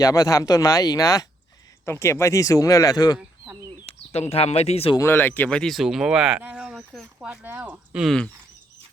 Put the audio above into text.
อย่ามาทำต้นไม้อีกนะ ต้องเก็บไว้ที่สูงแล้วแหละเธอ ทำ ต้องทำไว้ที่สูงแล้วแหละเก็บไว้ที่สูงเพราะว่า ได้เพราะมันเคยควัดแล้ว อืม